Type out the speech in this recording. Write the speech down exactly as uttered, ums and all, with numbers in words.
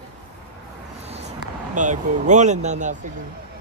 About to go rolling down that freaking.